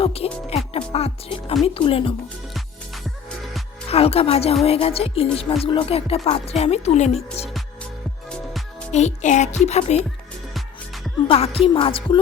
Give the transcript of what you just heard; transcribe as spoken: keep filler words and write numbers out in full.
ওকে একটা পাত্রে আমি তুলে নেব। হালকা ভাজা হয়ে গেছে, ইলিশ মাছগুলোকে একটা পাত্রে আমি তুলে নিচ্ছি। এই একইভাবে বাকি মাছগুলো।